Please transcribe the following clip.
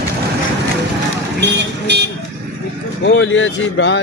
બોલીએ શ્રી.